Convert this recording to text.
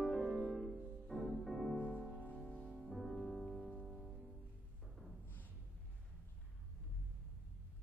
(no speech)